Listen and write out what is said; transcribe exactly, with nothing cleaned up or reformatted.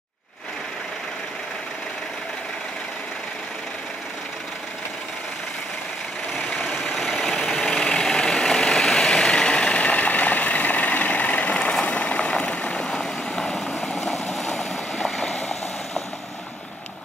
(no speech)